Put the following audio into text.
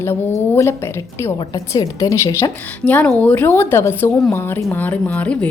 നല്ലപോലെ പുരട്ടി ഉടച്ചെടുത്തതിന് ശേഷം ഞാൻ ഓരോ ദിവസവും മാറി മാറി മാറി.